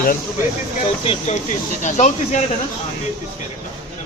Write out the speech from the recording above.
34 crate आहे ना?